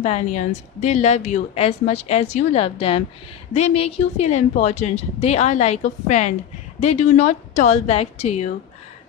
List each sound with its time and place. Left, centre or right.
0.0 s a woman's voice: left